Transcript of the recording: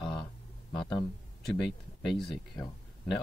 A má tam přibejt basic, jo. Ne.